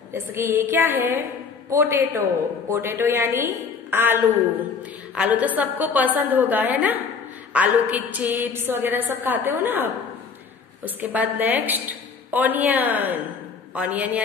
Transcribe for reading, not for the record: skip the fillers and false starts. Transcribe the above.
जैसे कि ये क्या है? पोटैटो। पोटैटो यानी आलू। आलू तो सबको पसंद होगा, है ना? आलू की चिप्स वगैरह सब खाते हो ना आप। उसके बाद next onion. Onion.